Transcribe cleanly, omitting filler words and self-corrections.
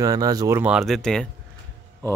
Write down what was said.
जो है ना ज़ोर मार देते हैं।